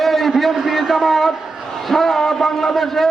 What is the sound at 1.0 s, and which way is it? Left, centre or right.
A man's voice, centre.